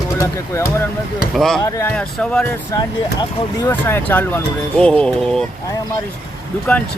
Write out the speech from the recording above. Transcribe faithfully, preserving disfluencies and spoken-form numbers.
ઓલા કે કોઈ અમરણ નથી. હા. મારે અહીંયા સવારે સાંજે આખો દિવસ અહીંયા ચાલવાનું રહે છે. ઓહો. અહીંયા મારી દુકાન છે.